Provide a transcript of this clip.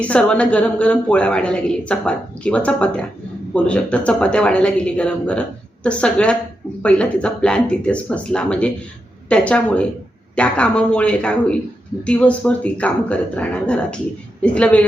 सर्वांना गरम गरम पोळ्या वाढायला गेली, किंवा चपात्या बोलू शकता, चपात्या वाढायला गेली गरम गरम, तर सगळ्यात पहिला तिचा प्लॅन तिथेच फसला. म्हणजे त्याच्यामुळे, त्या कामामुळे काय होईल, दिवसभर ती काम करत राहणार घरातली, म्हणजे तिला वेळ.